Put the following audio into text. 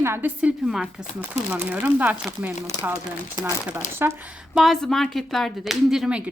Genelde Silpi markasını kullanıyorum. Daha çok memnun kaldığım için arkadaşlar. Bazı marketlerde de indirime